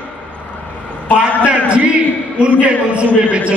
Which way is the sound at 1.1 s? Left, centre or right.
Right.